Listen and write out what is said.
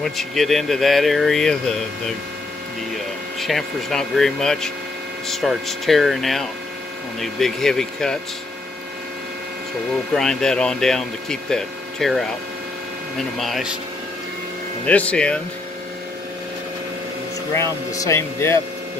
Once you get into that area, the chamfer's not very much. It starts tearing out on these big heavy cuts. So we'll grind that on down to keep that tear out minimized. On this end, it's ground the same depth,